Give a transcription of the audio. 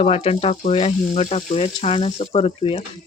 वाटण टाकूया, हिंग टाकूया, छान असं परतूया.